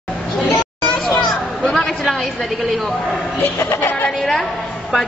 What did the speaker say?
Kung bakit sila nga isda, di kalihok. Kasi nga nila?